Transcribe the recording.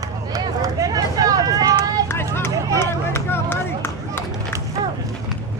Good job, Ty. Way to go, buddy.